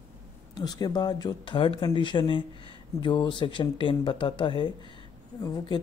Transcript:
उसके बाद जो थर्ड कंडीशन है जो सेक्शन 10 बताता है, वो कहता